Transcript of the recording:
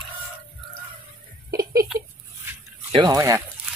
Sướng không cả nhà?